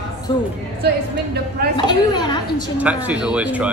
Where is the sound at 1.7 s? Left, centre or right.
Centre.